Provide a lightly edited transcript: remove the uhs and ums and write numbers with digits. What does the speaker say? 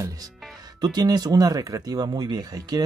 Tú tienes una recreativa muy vieja y quieres